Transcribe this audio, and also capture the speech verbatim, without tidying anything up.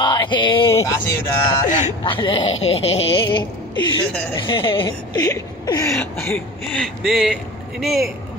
Kasih udah ya. Di ini.